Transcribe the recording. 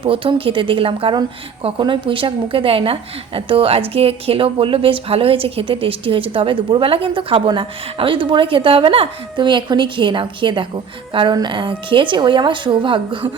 প্রথম খেতে দেখলাম, কারণ কখনোই পুঁই শাক মুখে দেয় না। তো আজকে খেলেও বললো বেশ ভালো হয়েছে খেতে, টেস্টি হয়েছে, তবে দুপুরবেলা কিন্তু খাবো না। আমি দুপুরে খেতে হবে না, তুমি এখনই খেয়ে নাও, খেয়ে দেখো, কারণ খেয়েছে ওই আমার সৌভাগ্য।